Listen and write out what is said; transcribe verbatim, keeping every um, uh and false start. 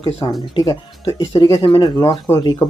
के सामने, ठीक है। तो इस तरीके से मैंने लॉस को रिकवर।